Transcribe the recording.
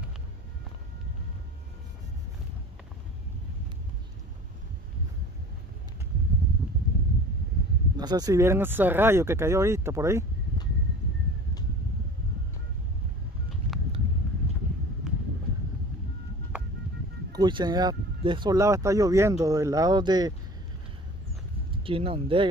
No sé si vieron ese rayo que cayó ahorita por ahí. Escuchen, ya de esos lados está lloviendo, del lado de Chinandega.